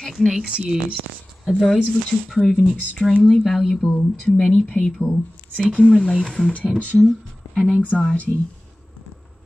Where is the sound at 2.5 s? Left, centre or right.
Left.